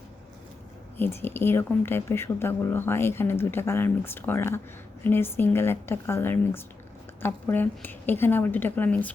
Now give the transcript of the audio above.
এই যে এইরকম টাইপের সুতাগুলো হয়, এখানে দুইটা কালার মিক্সড করা, এখানে সিঙ্গেল একটা কালার মিক্সড, তারপরে এখানে আবার দুইটা কালার মিক্সড।